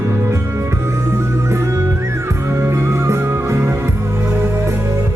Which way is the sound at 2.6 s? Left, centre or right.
Right.